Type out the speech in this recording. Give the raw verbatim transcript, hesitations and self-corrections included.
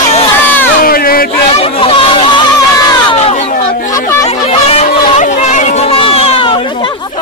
ये देखो।